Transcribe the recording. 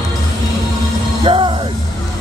Yes!